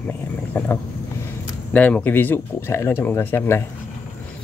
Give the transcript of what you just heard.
Mẹ mày con ốc. Đây là một cái ví dụ cụ thể luôn cho mọi người xem này.